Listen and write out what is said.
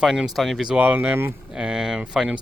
W fajnym stanie wizualnym, w fajnym